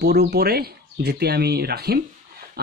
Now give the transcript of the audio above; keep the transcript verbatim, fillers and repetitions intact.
ওপৰে যেতিয়া আমি ৰাখিম।